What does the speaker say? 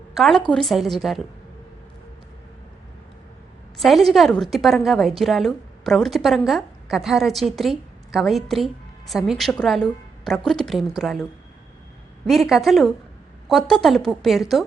కాళ్ళకూరి శైలజ గారు. శైలజ గారు వృత్తిపరంగా వైద్యురాలు, ప్రవృత్తిపరంగా కథారచయిత్రి, కవయిత్రి, సమీక్షకురాలు, ప్రకృతి ప్రేమికురాలు. వీరి కథలు కొత్త తలుపు పేరుతో.